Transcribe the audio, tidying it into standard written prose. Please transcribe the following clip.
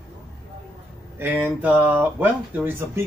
And well, there is a big